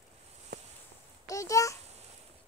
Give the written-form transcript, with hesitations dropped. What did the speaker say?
Tidak.